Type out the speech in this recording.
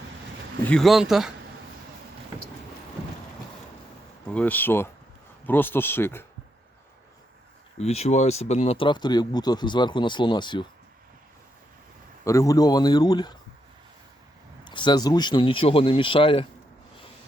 Гіганта. Ви що? Просто шик. Відчуваю себе на тракторі, як будто зверху на слона сів. Регульований руль. Все зручно, нічого не мішає.